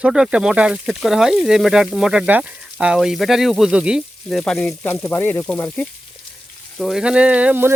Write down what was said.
ছোট একটা motor set করা হয়, যে মোটরটা ওই ব্যাটারি উপযোগী, যে পানি টানতে পারে এরকম আর কি। তো এখানে মনে